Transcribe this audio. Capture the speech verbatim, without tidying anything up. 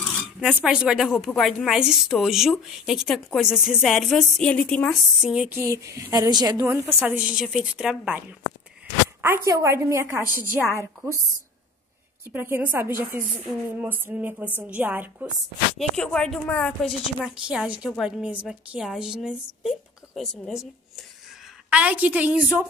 Nessa parte do guarda-roupa eu guardo mais estojo. E aqui tá coisas reservas. E ali tem massinha que era já do ano passado que a gente tinha feito trabalho. Aqui eu guardo minha caixa de arcos, que pra quem não sabe, eu já fiz mostrando minha coleção de arcos. E aqui eu guardo uma coisa de maquiagem, que eu guardo minhas maquiagens, mas bem pouca coisa mesmo. Aí aqui tem isopor.